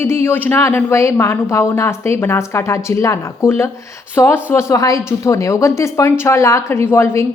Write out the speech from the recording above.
દીદી યોજના અન્વયે મહાનુભાવોના હસ્તે બનાસકાંઠા જિલ્લાના કુલ 100 સ્વસહાય જૂથોને 29.6 લાખ રિવોલ્વિંગ.